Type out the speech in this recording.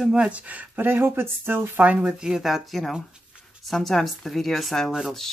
Much, but I hope it's still fine with you that, you know, sometimes the videos are a little